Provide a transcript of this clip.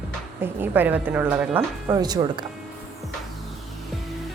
ഈ പരുവത്തിനുള്ള വെള്ളം ഒഴിച്ചു കൊടുക്കാം.